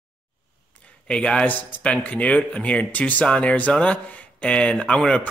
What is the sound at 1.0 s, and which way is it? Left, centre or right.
A man's voice, centre.